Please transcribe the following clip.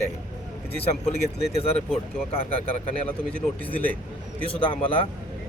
आहे की जी सॅम्पल घेतले त्याचा रिपोर्ट किंवा कारखान्याला तुम्ही जी नोटीस दिले ती सुद्धा आम्हाला.